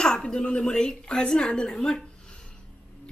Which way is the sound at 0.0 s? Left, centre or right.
Centre.